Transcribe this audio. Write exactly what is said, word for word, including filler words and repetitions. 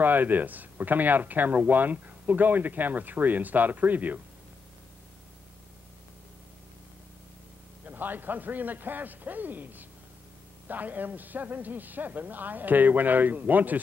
Try this. We're coming out of camera one. We'll go into camera three and start a preview. In high country in the Cascades. I am seventy-seven. I am Okay, when I want to